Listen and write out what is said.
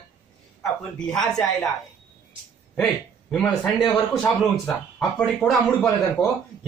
अपन बिहार से आयला है. ఏయ్, మిమ్మల్ని సండే వరకు షాప్ లో ఉంచుతా, అప్పటికి కూడా అమ్ముడు పోలేదనుకో.